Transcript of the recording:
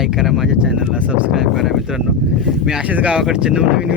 Like करा, माझ्या चॅनलला सबस्क्राईब करा मित्रांनो. मी असेच गावाकडचे नवनवीन.